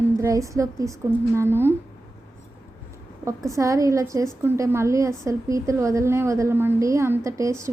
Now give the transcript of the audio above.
రైస్లోకి తీసుకుంటున్నాను. ఒక్కసారి ఇలా చేసుకుంటే మళ్ళీ అస్సలు పీతలు వదలనే వదలమండి, అంత టేస్ట్.